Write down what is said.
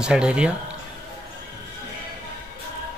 Side area.